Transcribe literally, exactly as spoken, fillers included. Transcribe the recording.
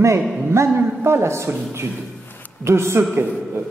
Mais n'annule pas la solitude de ceux qu'elle